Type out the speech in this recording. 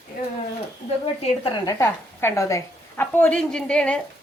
ഇത് വെട്ടിയെടുത്തിട്ടുണ്ട് കേട്ടോ. കണ്ടോ? അതെ. അപ്പോൾ 1 ഇഞ്ചിന്റെയാണ്.